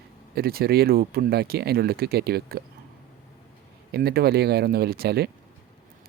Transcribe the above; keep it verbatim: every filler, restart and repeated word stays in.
ഒരു ചെറിയ ലൂപ്പ് ഉണ്ടാക്കി അതിന്റെ ഉള്ളിലേക്ക് കയറ്റി വെക്കുക. എന്നിട്ട് വലിയ കയറൊന്ന് വലിച്ചാൽ.